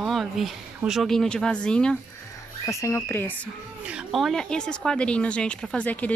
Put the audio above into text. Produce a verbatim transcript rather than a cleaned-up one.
O joguinho de vasinho tá sem o preço. Olha esses quadrinhos, gente, pra fazer aquele